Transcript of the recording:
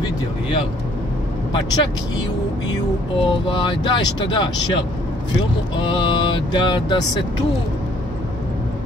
Vidjeli, jel? Pa čak i u ovaj, Daj šta daš, jel? Filmu, da se tu.